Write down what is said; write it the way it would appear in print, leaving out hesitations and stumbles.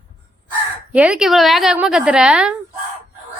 எதுக்கு இவ்வளோ வேக வேகமாக கத்துற?